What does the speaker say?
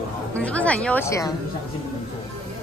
你是不是很悠闲？